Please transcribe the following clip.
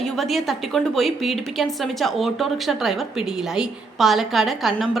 യുവതിയെ തട്ടിക്കൊണ്ടുപോയി പീഡിപ്പിക്കാൻ ശ്രമിച്ച ഓട്ടോറിക്ഷ ഡ്രൈവർ പിടിയിലായി. പാലക്കാട് കണ്ണമ്പ്ര.